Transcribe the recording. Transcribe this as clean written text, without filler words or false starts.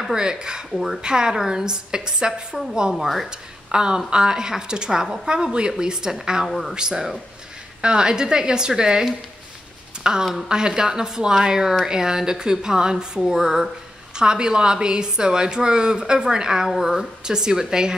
Fabric or patterns, except for Walmart, I have to travel probably at least an hour or so. I did that yesterday. I had gotten a flyer and a coupon for Hobby Lobby, so I drove over an hour to see what they